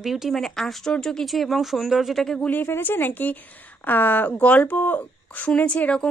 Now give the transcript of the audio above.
Beauty মানে আশ্চর্য কিছু এবং সৌন্দর্যটাকে গুলিয়ে ফেলেছে, নাকি গল্প শুনেছে এরকম।